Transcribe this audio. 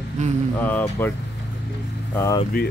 But we.